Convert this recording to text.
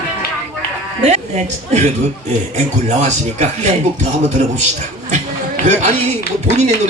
네. 네. 그래도 예, 앵콜 나왔으니까 네. 한 곡 더 한번 들어봅시다. 아니 뭐 본인의 노래.